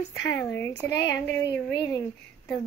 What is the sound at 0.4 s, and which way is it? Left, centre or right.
A woman's voice, centre.